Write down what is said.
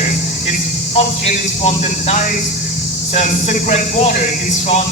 It's obtained from the nice sacred water. It's from.